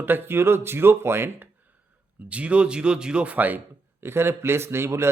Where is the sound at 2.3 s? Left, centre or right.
Right.